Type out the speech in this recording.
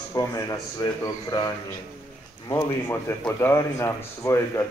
Spomena Svetog Franje, molimo te, podari nam svojega.